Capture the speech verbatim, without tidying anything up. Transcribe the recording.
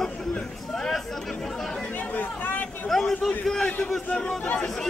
Та не толкайте ви з народом!